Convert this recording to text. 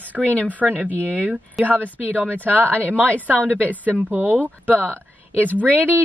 Screen in front of you, you have a speedometer, and it might sound a bit simple, but it's really